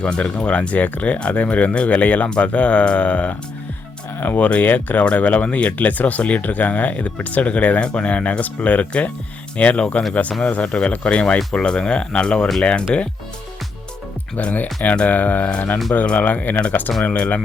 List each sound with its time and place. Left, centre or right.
0.0 s speech: left
14.9 s speech: left